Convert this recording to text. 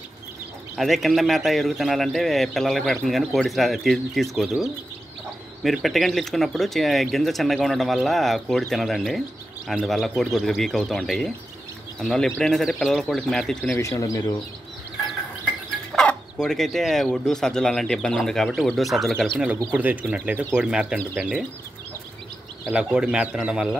అదే కింద మేత ఎరుగు తినాలంటే పిల్లలకి పెడుతుంది కానీ కోడి తీసుకోదు. మీరు పెట్టగంటలు ఇచ్చుకున్నప్పుడు గింజ చిన్నగా ఉండడం వల్ల కోడి తినదండి. అందువల్ల కోడి కొద్దిగా వీక్ అవుతూ ఉంటాయి. అందువల్ల ఎప్పుడైనా సరే పిల్లల కోడికి మేత ఇచ్చుకునే విషయంలో మీరు కోడికైతే ఒడ్డు సజ్జలు అలాంటి ఇబ్బంది ఉంది కాబట్టి ఒడ్డు సజ్జలు కలుపుకుని ఇలా గుప్పుడు తెచ్చుకున్నట్లయితే కోడి మేత తింటుందండి. ఇలా కోడి మేత తినడం వల్ల.